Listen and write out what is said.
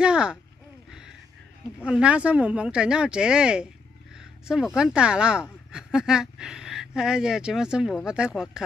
Yog, hnab xub mus hmoov tsaws nyob tsev, xub mus koob tas los. Yog tsis muaj xub mus pab tab qhuav khaws.